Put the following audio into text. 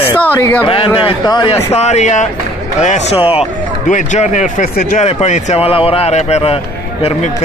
Storica, grande vittoria storica. Adesso 2 giorni per festeggiare e poi iniziamo a lavorare per